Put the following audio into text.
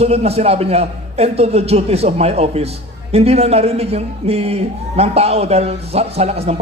Sunod na sinabi niya, "And to the duties of my office." Hindi na narinig ng tao dahil sa lakas ng